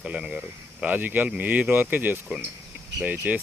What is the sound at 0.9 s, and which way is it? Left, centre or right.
Speech, right.